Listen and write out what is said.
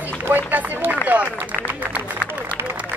50 segundos.